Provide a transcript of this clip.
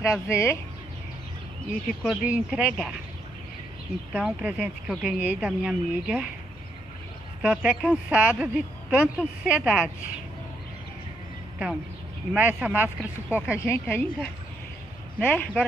Trazer e ficou de entregar. Então, o presente que eu ganhei da minha amiga. Estou até cansada de tanta ansiedade. Então, e mais essa máscara sufoca a gente ainda, né? Agora.